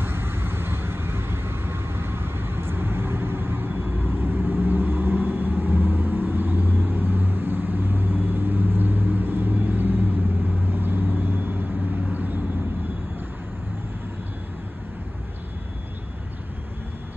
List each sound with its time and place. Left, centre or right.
0.0 s vehicle: right